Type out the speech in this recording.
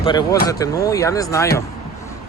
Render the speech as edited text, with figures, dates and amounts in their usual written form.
Перевозити, ну, я не знаю.